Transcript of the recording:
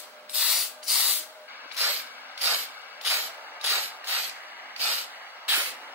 (no speech)